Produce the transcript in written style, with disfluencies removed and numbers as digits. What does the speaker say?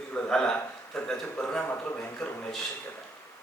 तिकडे झाला तर त्याचे परिणाम मात्र भयंकर होण्याची शक्यता आहे.